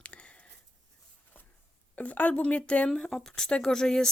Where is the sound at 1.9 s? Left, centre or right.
Left.